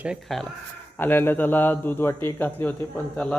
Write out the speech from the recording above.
आहे खायला. आल्या आल्या त्याला दूध वाटी एक घातली होती, पण त्याला.